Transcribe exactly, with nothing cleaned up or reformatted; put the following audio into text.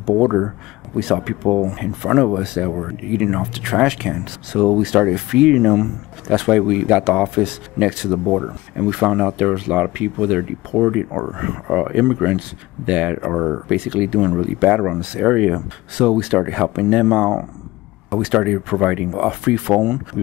Border, we saw people in front of us that were eating off the trash cans. So we started feeding them. That's why we got the office next to the border. And we found out there was a lot of people that are deported or, or immigrants that are basically doing really bad around this area. So we started helping them out. We started providing a free phone. We